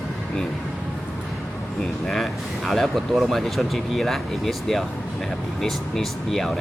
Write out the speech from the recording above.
นะฮะเอาแล้วกดตัวลงมาจะชน GP ละอีกนิดเดียวนะครับอีกนิดนิดเดียว